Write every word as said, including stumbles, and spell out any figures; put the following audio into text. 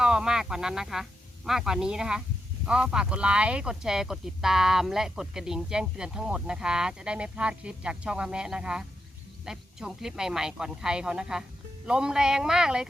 ก็มากกว่านั้นนะคะ มากกว่านี้นะคะ ก็ฝากกดไลค์ กดแชร์ กดติดตาม และกดกระดิ่งแจ้งเตือนทั้งหมดนะคะ จะได้ไม่พลาดคลิปจากช่องอาแมะนะคะ ได้ชมคลิปใหม่ๆก่อนใครเขานะคะ ลมแรงมากเลย